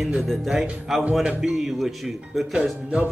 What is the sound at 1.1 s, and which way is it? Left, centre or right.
Speech, centre.